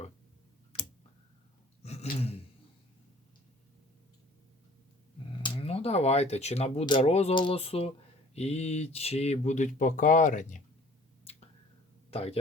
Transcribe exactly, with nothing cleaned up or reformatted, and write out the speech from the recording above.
Ну, давайте. Чи набуде розголосу і чи будуть покарані? Так,